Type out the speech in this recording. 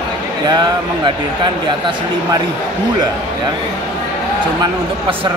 Ya menghadirkan di atas 5.000 lah ya. Cuman untuk peserta.